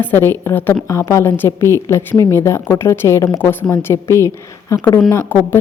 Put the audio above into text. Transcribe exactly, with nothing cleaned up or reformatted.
సరే వ్రతం ఆపాలని చెప్పి లక్ష్మి మీద కుట్ర చేయడం కోసం అని చెప్పి అక్కడున్న కొబ్బరి.